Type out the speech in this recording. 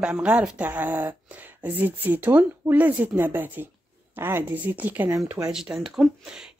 مغارف تاع زيت زيتون ولا زيت نباتي عادي، زيت اللي كان متواجد عندكم.